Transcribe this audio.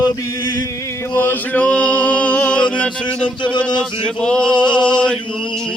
Тобі, возлюбленим сином Тебе називаючи.